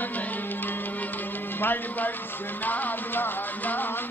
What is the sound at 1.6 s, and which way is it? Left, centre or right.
Speech, left.